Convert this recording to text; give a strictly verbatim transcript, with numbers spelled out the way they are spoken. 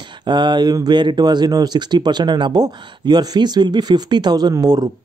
uh, where it was you know sixty percent and above, your fees will be fifty thousand more.